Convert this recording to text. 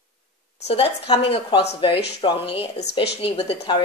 So that's coming across very strongly, especially with the Tarot.